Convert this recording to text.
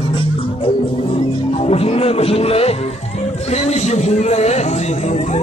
Mashungle, mashungle. Ini shi mashungle.